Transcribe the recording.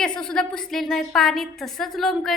केस सुद्धा पुसलेले नाही, पाणी तसंच लोंबकळ.